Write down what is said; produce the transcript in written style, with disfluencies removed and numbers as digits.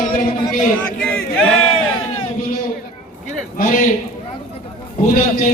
కార్యక్రమానికి శాసనసభ్యులు మరి పూజలు.